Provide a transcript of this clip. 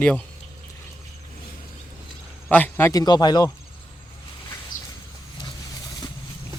เดียว ไปหากินกอไผ่โล